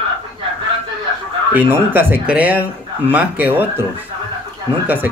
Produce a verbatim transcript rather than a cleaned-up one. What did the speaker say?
Y nunca se crean más que otros. Nunca se